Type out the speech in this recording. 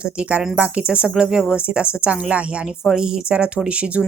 होती, कारण बाकीचं सगळं व्यवस्थित असं चांगलं आहे आणि फळी ही जरा थोडीशी जुनी.